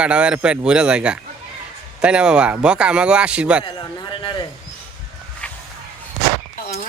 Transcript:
পেট ভরে জায়গা, তাই না বাবা? বকা আমাকে আশীর্বাদ।